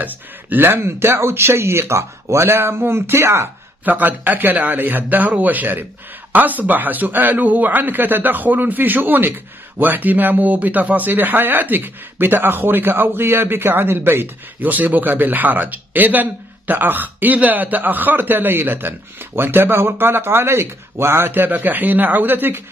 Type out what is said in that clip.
لم تعد شيقة ولا ممتعة، فقد أكل عليها الدهر وشرب. أصبح سؤاله عنك تدخل في شؤونك، واهتمامه بتفاصيل حياتك، بتأخرك أو غيابك عن البيت يصيبك بالحرج. إذا تأخرت ليلة وانتبه القلق عليك وعاتبك حين عودتك.